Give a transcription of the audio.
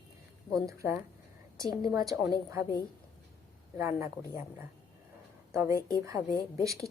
বন্ধুরা, চিংড়ি মাছ অনেকভাবেই রান্না করি আমরা, তবে এভাবে বেশ কিছু।